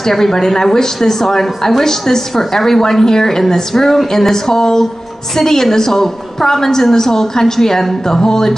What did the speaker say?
Everybody, and I wish this for everyone here in this room, in this whole city, in this whole province, in this whole country, and the whole.